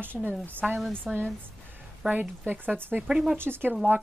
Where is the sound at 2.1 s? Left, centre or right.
Right.